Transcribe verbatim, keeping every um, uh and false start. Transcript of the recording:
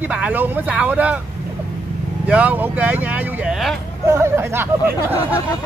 Với bà luôn không có sao hết á. Vô ok nha, vui vẻ. Rồi sao?